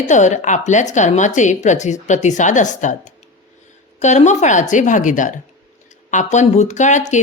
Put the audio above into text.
तर आपल्याच कर्माचे प्रतिसाद असतात. कर्मफळाचे भागीदार. आपण भूतकाळात.